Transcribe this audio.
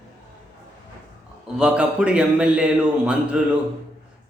ఒకప్పుడు ఎమ్మెల్యేలు, మంత్రులు.